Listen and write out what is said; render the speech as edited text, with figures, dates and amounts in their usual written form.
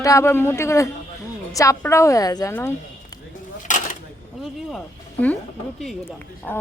এটা আবার মুটি করে চাপড়া হয়ে যায় না? রুটি হয়। হুম। রুটি ওটা।